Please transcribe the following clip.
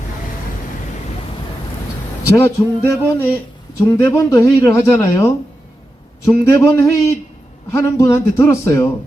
제가 중대본도 회의를 하잖아요. 중대본 회의 하는 분한테 들었어요.